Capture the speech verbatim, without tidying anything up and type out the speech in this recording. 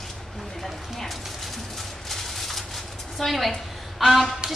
I need another can. So anyway, um, just.